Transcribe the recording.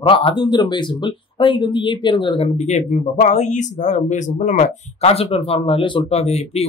போகிறோம். அது வந்து ரொம்ப சிம்பிள். ஆனால் இது வந்து ஏபிஆருங்கிறத கண்டுபிடிக்க எப்படின்னு பார்ப்போம். அது ஈஸி தான், ரொம்ப சிம்பிள். நம்ம கான்செப்ட் ஃபார்முலாலே சொல்லிட்டு அது எப்படி.